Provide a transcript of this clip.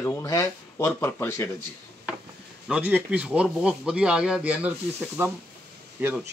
Maroon है और purple shade है जी। लो जी, एक पीस और बहुत बढ़िया आ गया, डिजाइनर पीस एकदम। ये लो जी।